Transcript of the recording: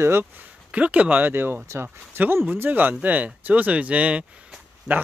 그렇게 봐야 돼요. 자, 저건 문제가 안 돼. 저기서 이제.